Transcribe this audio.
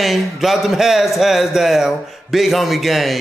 Drop them hats down. Big homie gang.